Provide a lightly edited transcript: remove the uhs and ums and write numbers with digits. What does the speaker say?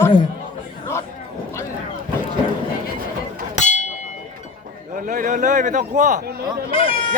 เดินเลย เดินเลย ไม่ต้องกลัว